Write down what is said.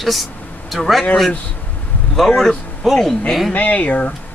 Just directly lower the boom, man. A mayor.